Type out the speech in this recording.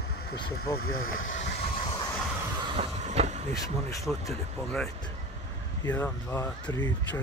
Da se Bog javi. Nismo ni slutili, pogledajte. 1, 2, 3, 4.